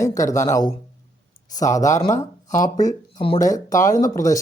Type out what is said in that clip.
കരുതാനാവൂ. സാധാരണ ആപ്പിൾ നമ്മുടെ താഴ്ന്ന പ്രദേശ.